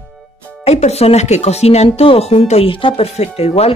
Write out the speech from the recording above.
Hay personas que cocinan todo junto y está perfecto igual.